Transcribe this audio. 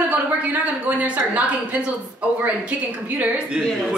To go to work, you're not going to go in there and start knocking pencils over and kicking computers. Yeah.